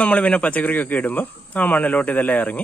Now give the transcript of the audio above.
നമ്മൾ പിന്നെ പച്ചക്കറിക്കൊക്കെ ഇടുമ്പോൾ ആ മണ്ണിലോട്ട് ഇതെല്ലാം ഇറങ്ങി.